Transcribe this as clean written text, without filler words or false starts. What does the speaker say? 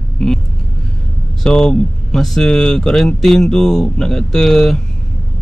So masa quarantine tu, nak kata.